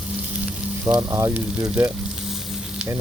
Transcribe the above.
Şu an A101'de en